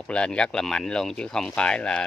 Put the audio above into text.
Lên rất là mạnh luôn chứ không phải là.